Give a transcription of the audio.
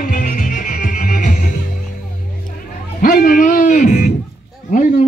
¡Ay nomás! ¡Ay nomás!